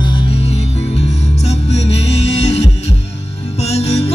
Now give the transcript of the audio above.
जाने क्यों सपने हैं पल।